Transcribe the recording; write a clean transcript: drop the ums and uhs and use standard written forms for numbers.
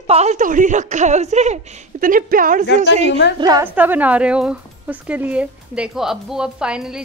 पाल थोड़ी रखा है उसे, इतने प्यार से उसे रास्ता बना रहे हो उसके लिए। देखो अब्बू अब फाइनली।